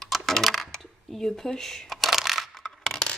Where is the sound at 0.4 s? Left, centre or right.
Centre.